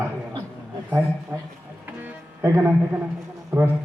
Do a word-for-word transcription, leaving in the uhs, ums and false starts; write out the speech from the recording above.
काय आहे का नाही? रस्ता.